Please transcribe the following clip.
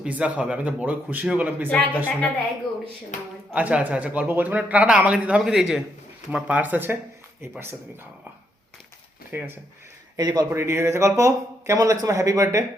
Pizza খাবে। আমি তো বড় খুশি হয়ে গেলাম পিৎজা কথা শুনে। দেয় গৌরী সোনা আমার। আচ্ছা আচ্ছা আচ্ছা, গল্প বলছি মানে টাকাটা আমাকে দিতে হবে, কিন্তু এই যে তোমার পার্স আছে, এই পার্সে তুমি খাওয়া, ঠিক আছে? এই যে গল্প রেডি হয়ে গেছে। গল্প কেমন লাগছে তোমার হ্যাপি বার্থডে?